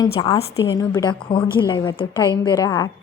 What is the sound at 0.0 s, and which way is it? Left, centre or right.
A woman's voice, centre.